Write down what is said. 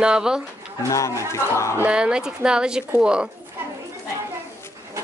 Novel. Nanotechnology. Nanotechnology, cool.